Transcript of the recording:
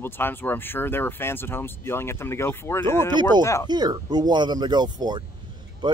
Times where I'm sure there were fans at home yelling at them to go for it. There were people here who wanted them to go for it. But